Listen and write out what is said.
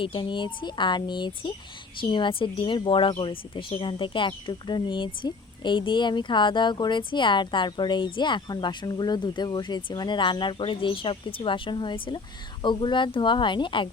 এটা নিয়েছি, আর নিয়েছি শিঙি মাছের ডিমের বড়া করেছি, তো সেখান থেকে এক টুকরো নিয়েছি। এই দিয়ে আমি খাওয়া দাওয়া করেছি। আর তারপরে এই যে এখন বাসনগুলো ধুতে বসেছি, মানে রান্নার পরে যেই সব কিছু বাসন হয়েছিল ওগুলো আর ধোয়া হয়নি।